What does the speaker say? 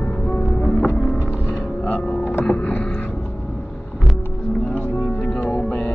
Uh-oh. So now we need to go back.